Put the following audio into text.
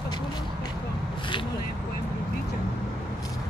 Pa ko po en drobiček.